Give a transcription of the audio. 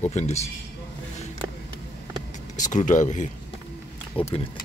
Open this screwdriver here. Open it.